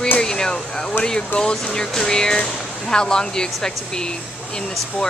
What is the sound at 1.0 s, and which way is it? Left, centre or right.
Speech, centre.